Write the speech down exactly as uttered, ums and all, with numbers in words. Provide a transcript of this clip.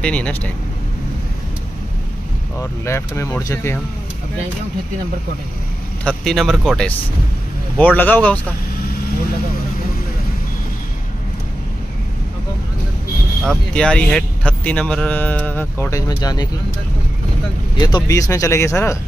नहीं ना इस टाइम। और लेफ्ट में मुड़ चुके हम। अब जाएंगे हम अठत्तीस number cottage. अठत्तीस number cottage, board लगा होगा उसका। बोर्ड लगा होगा। अब तैयारी है अठत्तीस नंबर कॉटेज में जाने की। ये तो बीस में चले गए सर।